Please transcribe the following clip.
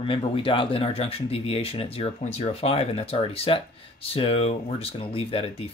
Remember, we dialed in our junction deviation at 0.05, and that's already set. So we're just going to leave that at default.